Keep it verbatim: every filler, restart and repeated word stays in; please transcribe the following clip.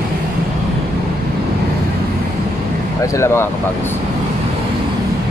Ayan sila mga kapags.